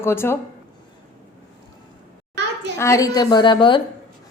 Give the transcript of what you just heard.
છો. આ રીતે બરાબર.